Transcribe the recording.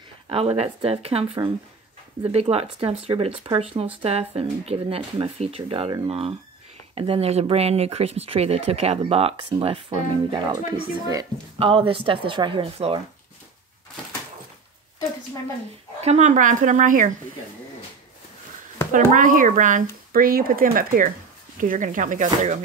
All of that stuff come from the Big Lots dumpster, but it's personal stuff, and giving that to my future daughter-in-law. And then there's a brand new Christmas tree they took out of the box and left for me. We got all the pieces of it. All of this stuff that's right here on the floor. Don't touch my money. Come on, Brian, put them right here. Put them right here, Brian. Bree, you put them up here, because you're going to help me go through them.